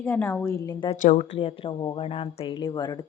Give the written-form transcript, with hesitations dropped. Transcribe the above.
ಈಗ ನಾವು ಇಲ್ಲಿಂದ ಚೌಟ್ರಿ ಹತ್ರ ಹೋಗೋಣ ಅಂತ ಹೇಳಿ ಹೊರಡ್ತಾ.